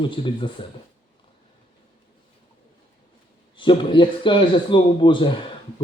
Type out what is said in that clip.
Очередь за себе. Щоб, як скаже Слово Боже,